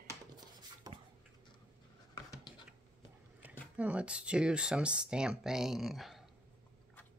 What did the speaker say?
And let's do some stamping.